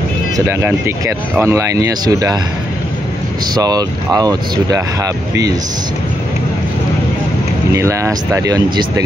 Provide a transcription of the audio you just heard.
Sedangkan tiket online-nya sudah sold out, sudah habis. Inilah Stadion JIS.